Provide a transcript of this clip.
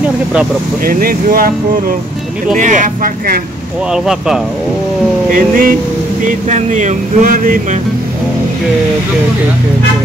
Ini harga berapa, bro? Ini 20. Ini 20. Ini Alfaka. Oh, Alfaka. Oh. Ini titanium 25. Oke.